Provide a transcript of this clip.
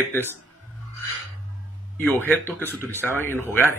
Y objetos que se utilizaban en los hogares.